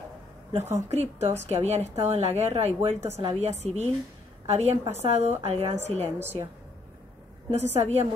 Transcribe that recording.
Los conscriptos que habían estado en la guerra y vueltos a la vida civil habían pasado al gran silencio. No se sabía.